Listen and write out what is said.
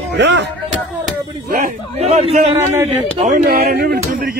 അവൻ ആരെ വിളിച്ചോണ്ടിരിക്കുക.